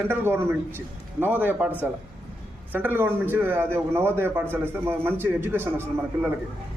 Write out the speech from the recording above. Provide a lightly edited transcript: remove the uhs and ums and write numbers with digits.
Central government నుంచి నవోదయ పాఠశాల, central government నుంచి అది ఒక నవోదయ పాఠశాల ఇస్తే మంచి ఎడ్యుకేషన్ వస్తుంది మన పిల్లలకి.